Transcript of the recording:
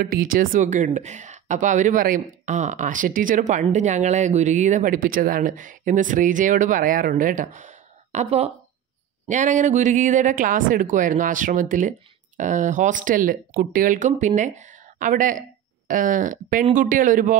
ടീച്ചേഴ്സും ഒക്കെ ഉണ്ട്. അപ്പോൾ അവർ പറയും, ആ ആശ ടീച്ചർ പണ്ട് ഞങ്ങളെ ഗുരുഗീത പഠിപ്പിച്ചതാണ് എന്ന് ശ്രീജയോട് പറയാറുണ്ട് കേട്ടോ. അപ്പോൾ ഞാനങ്ങനെ ഗുരുഗീതയുടെ ക്ലാസ് എടുക്കുമായിരുന്നു ആശ്രമത്തിൽ, ഹോസ്റ്റലിൽ കുട്ടികൾക്കും പിന്നെ അവിടെ പെൺകുട്ടികൾ ഒരുപാട്.